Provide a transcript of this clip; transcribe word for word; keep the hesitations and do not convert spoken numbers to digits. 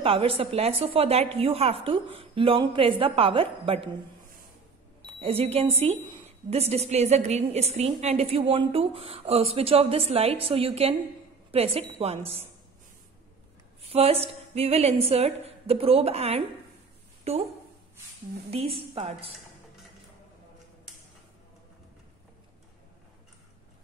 Power supply. So for that you have to long press the power button. As you can see, this displays a green screen, and if you want to uh, switch off this light, so you can press it once. First, we will insert the probe and to these parts.